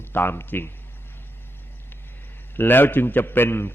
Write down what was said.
ตามจริง แล้วจึงจะเป็น